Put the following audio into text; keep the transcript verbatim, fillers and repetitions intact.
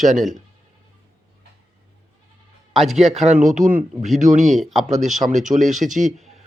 Channel. আজকে একখানা নতুন ভিডিও নিয়ে আপনাদের সামনে চলে এসেছি।